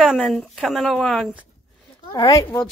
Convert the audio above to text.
Coming along. All right, we'll.